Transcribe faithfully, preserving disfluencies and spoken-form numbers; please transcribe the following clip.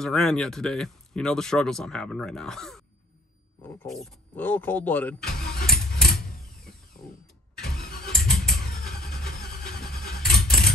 Ran yet today, you know the struggles I'm having right now. A little cold, a little cold-blooded. Oh.